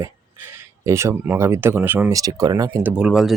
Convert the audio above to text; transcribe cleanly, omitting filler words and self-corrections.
এইসব মগাবিদ্যা কোনো সময় মিস্টেক করে না, কিন্তু ভুলভাল।